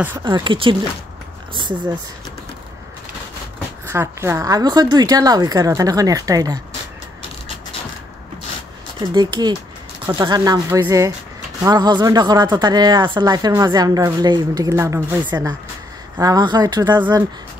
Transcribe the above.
Kitchen caesar Katra. আমি কই দুইটা লাউ কেন, তাহলে এখন একটাই না। তো দেখি কতখান নাম পইছে। আমার হাজবেন্ড করা তো তারে আছে লাইফের মাঝে আমরা বলে এমনি লাউ নাম পইছে না। আর আমার কয় 2000।